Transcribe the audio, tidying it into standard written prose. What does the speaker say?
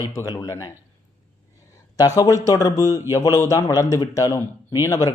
வாய்ப்புகள் உள்ளன. தகவல் தொடர்பு எவ்வளவுதான் வளர்ந்துவிட்டாலும் மீனவர்கள்.